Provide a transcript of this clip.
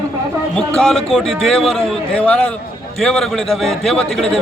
3.75 ಕೋಟಿ ದೇವರುಗಳಿದ್ದಾವೆ, ದೇವತೆಗಳಿದ್ದಾವೆ.